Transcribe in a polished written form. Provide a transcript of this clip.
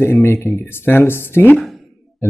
In making stainless steel.